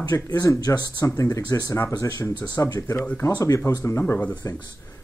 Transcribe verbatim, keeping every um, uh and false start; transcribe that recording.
Object isn't just something that exists in opposition to subject. It can also be opposed to a number of other things.